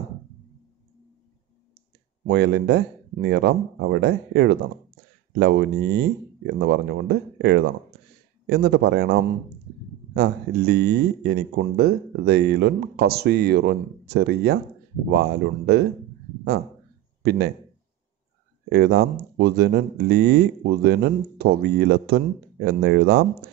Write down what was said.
മുയലിന്റെ നിറം അവിടെ എഴുതണം. ലൗനി എന്ന് പറഞ്ഞുകൊണ്ട് എഴുതണം. എന്നിട്ട് പറയണം, ലീ എനിക്കുണ്ട്, ദൈലുൻ ഖസീറുൻ ചെറിയ വാലുണ്ട്. പിന്നെ എഴുതാം ഉദുനുൻ ലീ ഉദുനുൻ ത്വീലത്തുൻ എന്നെഴുതാം.